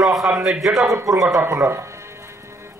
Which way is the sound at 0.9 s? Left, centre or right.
Right.